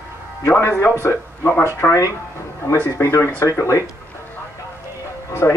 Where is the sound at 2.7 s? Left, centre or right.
Left.